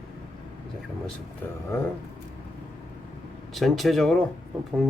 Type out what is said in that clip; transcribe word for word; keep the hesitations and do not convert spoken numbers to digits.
자, 이런 모습들 전체적으로.